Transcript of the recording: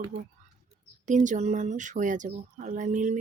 তিনজন মানুষ হয়ে যাব। আল্লাহ মিল।